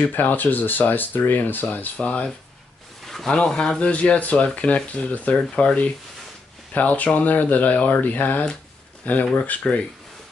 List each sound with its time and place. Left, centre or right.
0.1 s speech: left; by 3.9 s centre
3.9 s speech: left